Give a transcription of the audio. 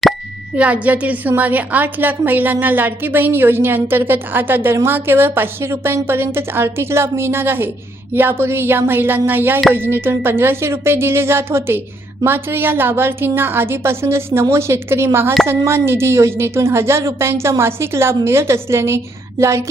राज्यातील सुमारे 8 लाख महिलांना लाडकी बहीण योजनेअंतर्गत आता दरमहा केवळ 500 रुपयांपर्यंतच आर्थिक लाभ मिळणार आहे. यापूर्वी या महिलांना या योजनेतून 1500 रुपये दिले जात होते. मात्र या लाभार्थींना आधीपासूनच नमो शेतकरी महासन्मान निधी योजनेतून 1000 रुपयांचा मासिक लाभ मिळत असल्याने लाडकी.